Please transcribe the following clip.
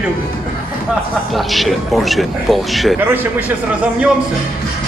Bullshit, bullshit, bullshit. Короче, мы сейчас разомнемся.